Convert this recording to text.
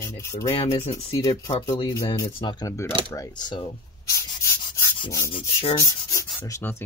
And if the RAM isn't seated properly, then it's not going to boot up right. So you want to make sure there's nothing.